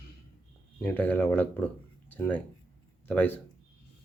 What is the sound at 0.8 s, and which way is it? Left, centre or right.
Speech, centre.